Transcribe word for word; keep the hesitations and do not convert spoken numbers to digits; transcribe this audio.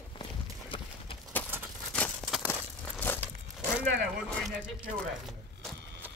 O'ylana, o'zi o'ynasa kelaveradi.